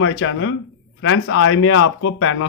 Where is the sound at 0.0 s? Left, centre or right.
Left.